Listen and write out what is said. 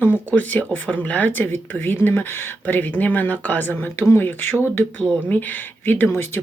Курсі оформляються відповідними перевідними наказами. Тому, якщо у дипломі відомості